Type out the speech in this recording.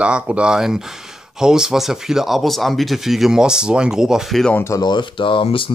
Oder ein Haus, was ja viele Abos anbietet, wie Gemos, so ein grober Fehler unterläuft. Da müssen